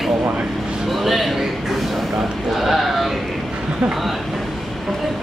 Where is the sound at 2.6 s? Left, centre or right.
Centre.